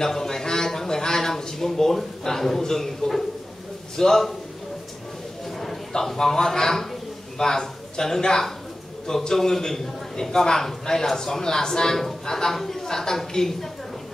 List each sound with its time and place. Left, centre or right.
0.0 s a sound: centre
3.9 s a man's voice: centre
5.9 s a man's voice: centre